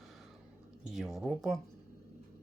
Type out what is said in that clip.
Європа.